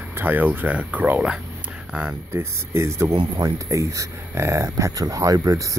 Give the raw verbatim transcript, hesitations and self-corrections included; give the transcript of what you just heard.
Toyota Corolla. And this is the one point eight uh, petrol hybrid.